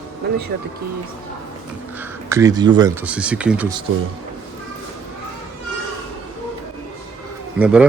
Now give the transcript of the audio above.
У мене ще такі є. Крід Ювентус. І скільки він тут стоїть? Не береш?